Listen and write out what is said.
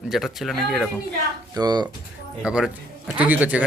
জেঠার ছেলে নাকি এরকম। তো তারপরে তুই কী করছিস এখানে?